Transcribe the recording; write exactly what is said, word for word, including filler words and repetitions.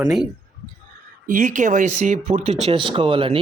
EKYC పూర్తి చేసుకోవాలని.